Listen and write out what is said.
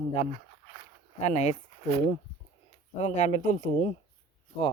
ดำ ด้านไหนสูง เราต้องการเป็นต้นสูง ก็